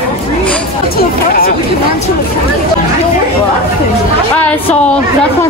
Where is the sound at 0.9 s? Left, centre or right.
Left.